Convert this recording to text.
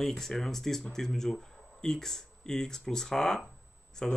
X, jer je on stisnut između x i x plus h. Sada.